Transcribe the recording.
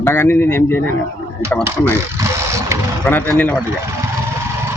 కానీ నేను ఏం చేయలేను, ఇంత పట్టుకున్నాయి కొనట్టు నిలబడ్డా.